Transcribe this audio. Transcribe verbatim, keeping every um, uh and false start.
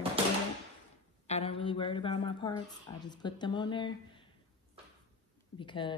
I don't really worry about my parts. I just put them on there because